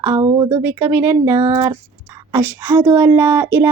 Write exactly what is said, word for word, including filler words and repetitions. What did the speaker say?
അഊദു ബിക മിനന്നാർ. അഷ്ഹദു അല്ലാ ഇലാ.